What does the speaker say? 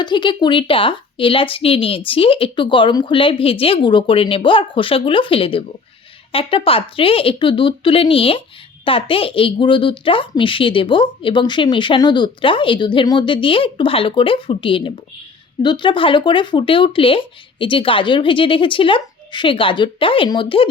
থেকে 20টা এলাচ নিয়ে নিয়েছি, একটু গরম খোলায় ভেজে গুঁড়ো করে নেব আর খোসাগুলো ফেলে দেব। একটা পাত্রে একটু দুধ তুলে নিয়ে তাতে এই গুঁড়ো দুধটা মিশিয়ে দেব এবং সেই মেশানো দুধটা এই দুধের মধ্যে দিয়ে একটু ভালো করে ফুটিয়ে নেব। দুধটা ভালো করে ফুটে উঠলে এই যে গাজর ভেজে রেখেছিলাম সেই গাজরটা এর মধ্যে।